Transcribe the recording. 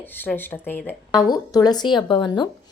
ಶ್ರೇಷ್ಠತೆ ಇದೆ. ನಾವು ತುಳಸಿ ಹಬ್ಬವನ್ನು.